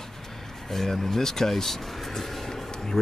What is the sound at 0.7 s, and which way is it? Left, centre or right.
Speech, centre.